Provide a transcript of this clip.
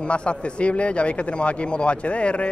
Más accesible, ya veis que tenemos aquí modos HDR,